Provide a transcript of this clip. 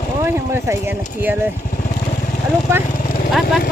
โอ้ยยังไม่ได้ใส่แกนเกียร์เลย เอาลูกไปไปไป.